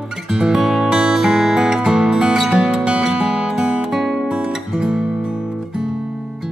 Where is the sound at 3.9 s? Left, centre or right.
Centre.